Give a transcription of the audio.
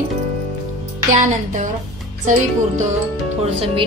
त्यानंतर चवीपुरतं थोडंसं मीठ.